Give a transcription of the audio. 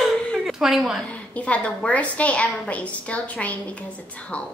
21. You've had the worst day ever, but you still train because it's home.